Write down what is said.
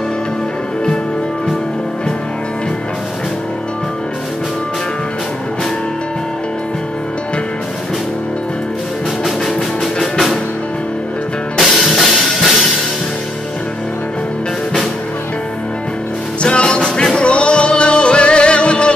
Townspeople all away with the